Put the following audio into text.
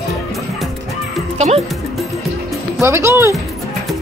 Come on. Where we going?